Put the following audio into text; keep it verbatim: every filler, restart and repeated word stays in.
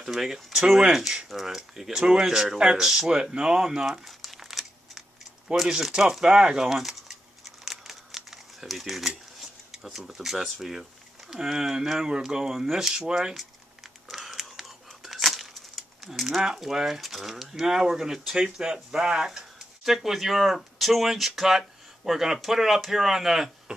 To make it? Two inch. All right. You're getting a little Two inch X carried away there. slit. No, I'm not. Boy, this is a tough bag, Owen. Heavy duty. Nothing but the best for you. And then we're going this way. I don't know about this. And that way. All right. Now we're gonna tape that back. Stick with your two inch cut. We're gonna put it up here on the